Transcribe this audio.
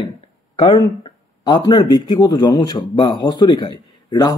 কারণ আপনার ব্যক্তিগত জন্মছক বা হস্তরেখায় রাহু।